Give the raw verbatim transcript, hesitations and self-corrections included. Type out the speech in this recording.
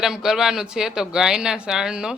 ગરમ કરવાનું છે તો ગાયના સાણનો.